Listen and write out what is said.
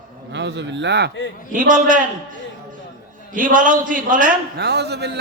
নাউজুবিল্লাহ। কি বলবেন? কি বলা উচিত বলেন? নাউজুবিল্লাহ।